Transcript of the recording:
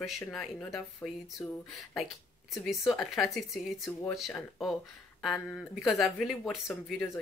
Professional in order for you to like to be so attractive to you to watch and all. And because I've really watched some videos on